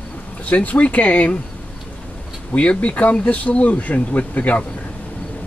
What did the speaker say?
Since we came, we have become disillusioned with the governor.